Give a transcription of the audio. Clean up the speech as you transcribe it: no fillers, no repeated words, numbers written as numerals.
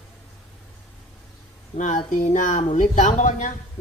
Natina 1,8 lít các bác nhá.